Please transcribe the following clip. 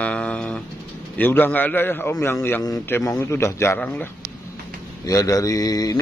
Ya udah nggak ada ya Om, yang cemong itu udah jarang lah. Ya dari ini.